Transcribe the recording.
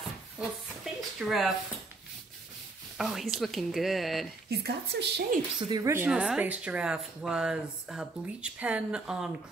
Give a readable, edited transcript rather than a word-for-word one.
Well, space giraffe. Oh, he's looking good. He's got some shape. So the original space giraffe was a bleach pen on